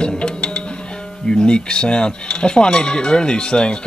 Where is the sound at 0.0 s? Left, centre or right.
Left.